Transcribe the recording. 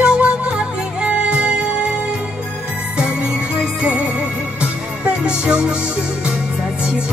我家己的，啥物海誓变伤心17。